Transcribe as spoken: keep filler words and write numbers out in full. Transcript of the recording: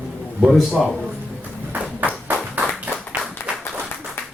Борислав.